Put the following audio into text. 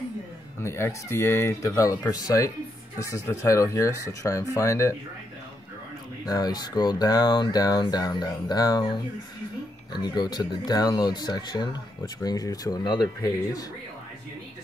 On the XDA developer site. This is the title here, so try and find it. Now you scroll down, down, down, down, down, and you go to the download section, which brings you to another page.